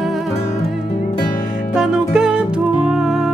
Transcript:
Tá no canto.